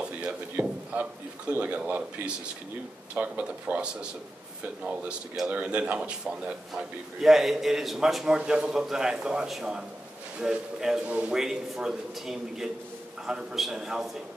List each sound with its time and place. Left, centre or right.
0.0 s a man's voice: centre
5.5 s a man's voice: centre